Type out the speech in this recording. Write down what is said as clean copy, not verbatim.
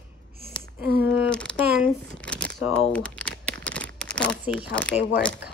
pens, so we'll see how they work.